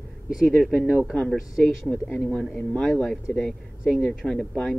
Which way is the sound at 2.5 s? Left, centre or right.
Centre.